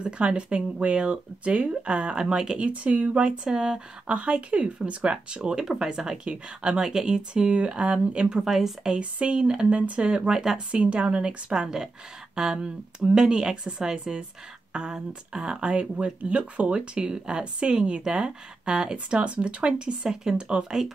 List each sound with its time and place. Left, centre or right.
0.0 s speech: right
2.7 s speech: right
3.3 s speech: centre
4.1 s speech: right; by 6.1 s centre
6.2 s speech: right
6.8 s speech: centre
8.5 s speech: centre
8.9 s speech: right
10.7 s speech: right